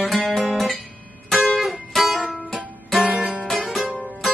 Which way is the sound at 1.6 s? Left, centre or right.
Centre.